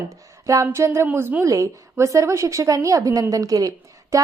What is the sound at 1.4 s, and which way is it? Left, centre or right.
A woman's voice, right.